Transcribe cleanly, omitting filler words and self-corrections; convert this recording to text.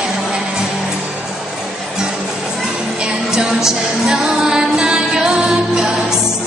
And don't you know I'm not your ghost?